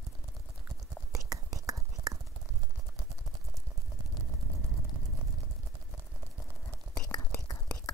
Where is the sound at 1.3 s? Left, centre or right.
Right.